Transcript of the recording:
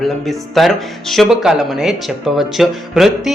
అవలంబిస్తారు. శుభకాలమనే చెప్పవచ్చు. వృత్తి